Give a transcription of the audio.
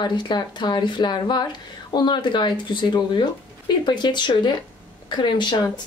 tarifler var. Onlar da gayet güzel oluyor. Bir paket şöyle krem şanti.